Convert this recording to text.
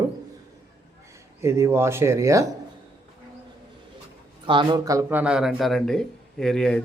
ఇది wash area. Kanuru కల్పనా నగర్ అంటారండి area ఇది.